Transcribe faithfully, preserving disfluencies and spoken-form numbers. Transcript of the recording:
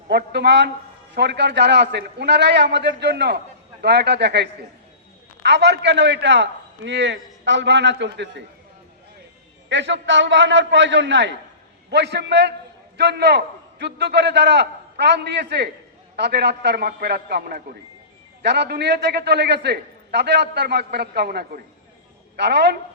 বর্তমান সরকার যারা আছেন ওনারাই আমাদের জন্য দয়াটা দেখাইছে, আবার কেন এটা নিয়ে তালবাহানা চলতেছে? এসব তালবাহানার প্রয়োজন নাই। বৈষম্যের জন্য যুদ্ধ করে যারা প্রাণ দিয়েছে তাদের আত্মার মাগফিরাত কামনা করি, যারা দুনিয়া থেকে চলে গেছে তাদের আত্মার মাগফিরাত কামনা করি। কারণ।